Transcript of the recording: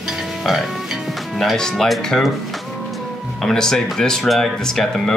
All right, nice light coat. I'm gonna save this rag that's got the